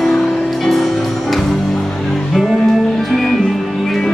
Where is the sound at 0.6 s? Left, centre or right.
Centre.